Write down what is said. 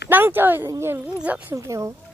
Đang chơi tự nhiên cũng dẫm xuống cái hố.